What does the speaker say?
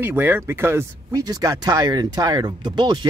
Anywhere because we just got tired and tired of the bullshit.